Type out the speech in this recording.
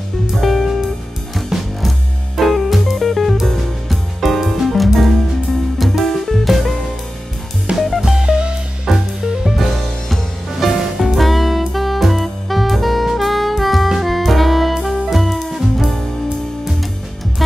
(no speech)